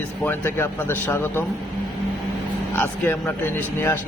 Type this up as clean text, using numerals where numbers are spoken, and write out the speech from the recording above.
Point থেকে আপনাদের স্বাগতম। আজকে আমরা একটা জিনিস নিয়ে আসলাম।